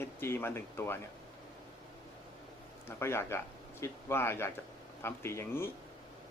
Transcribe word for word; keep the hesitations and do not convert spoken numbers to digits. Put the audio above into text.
HG มาหนึ่งตัวเนี่ย แล้วก็อยากจะคิดว่าอยากจะทำสีอย่างนี้